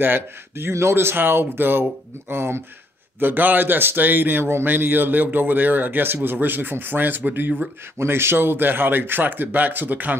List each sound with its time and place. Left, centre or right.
0.0 s a man's voice: right
3.2 s a man's voice: right